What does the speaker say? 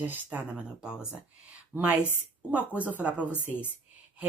Já está na menopausa. Mas uma coisa eu vou falar para vocês.